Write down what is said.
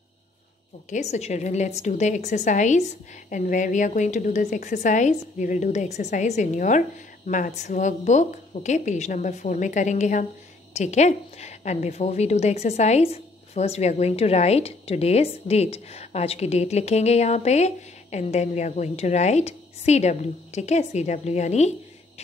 Okay, so children, let's do the exercise. And where we are going to do this exercise? We will do the exercise in your maths workbook. Okay, page number 4 में करेंगे हम, ठीक है? And before we do the exercise, first we are going to write today's date. आज की date लिखेंगे यहाँ पे, and then we are going to write CW. ठीक है, CW यानी